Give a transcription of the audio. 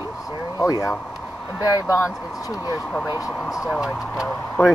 Serious? Oh, yeah. And Barry Bonds gets 2 years probation and steroids probe.